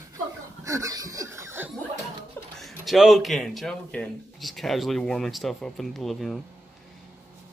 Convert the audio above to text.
Fuck off. Wow. Joking, joking. Just casually warming stuff up in the living room.